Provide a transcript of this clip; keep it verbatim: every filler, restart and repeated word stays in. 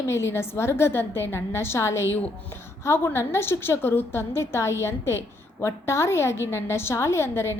ಮೇಲಿನ ಸ್ವರ್ಗದಂತೆ ನನ್ನ ಶಾಲೆಯು ಹಾಗೂ ನನ್ನ ಶಿಕ್ಷಕರು ತಂದೆ ತಾಯಿಯಂತೆ. ಒಟ್ಟಾರೆಯಾಗಿ ನನ್ನ ಶಾಲೆ ಅಂದರೆ.